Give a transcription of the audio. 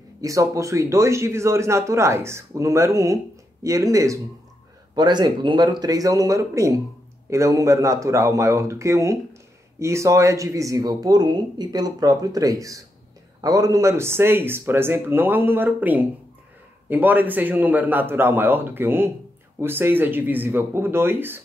E só possui dois divisores naturais, o número 1 e ele mesmo. Por exemplo, o número 3 é um número primo. Ele é um número natural maior do que 1 e só é divisível por 1 e pelo próprio 3. Agora, o número 6, por exemplo, não é um número primo. Embora ele seja um número natural maior do que 1, o 6 é divisível por 2.